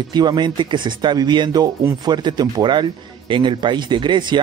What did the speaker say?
Efectivamente que se está viviendo un fuerte temporal en el país de Grecia.